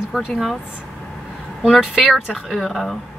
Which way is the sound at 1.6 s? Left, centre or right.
Centre.